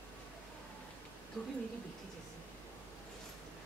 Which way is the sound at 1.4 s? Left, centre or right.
Centre.